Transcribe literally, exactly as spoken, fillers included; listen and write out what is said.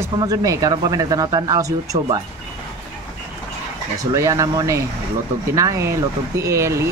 Pa man jud mi karon pa mi nagtanaw-tanaw sa YouTube ah. Kaya suluyan na mo ni, lutog tinae, lutog tiil.